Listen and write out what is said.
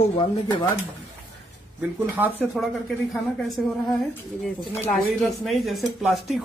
उबालने के बाद बिल्कुल हाथ से थोड़ा करके दिखाना कैसे हो रहा है, उसमें कोई रस नहीं, जैसे प्लास्टिक।